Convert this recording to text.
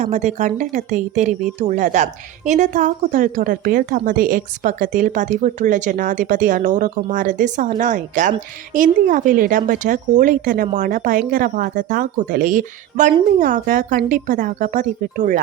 தமது கண்டனத்தை தெரிவித்துள்ளது. இந்த தாக்குதல் தொடர்பில் தமது எக்ஸ் பக்கத்தில் பதிவிட்டுள்ள ஜனாதிபதி அநுரகுமார திசாநாயக்க, இந்தியாவில் இடம்பெற்ற கோழைத்தனமான பயங்கரவாத தாக்குதலை வன்மையாக கண்டிப்பதாக பதிவிட்டுள்ளார்.